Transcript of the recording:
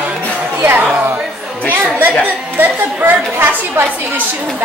Yeah. Dan, let the bird pass you by so you can shoot him back.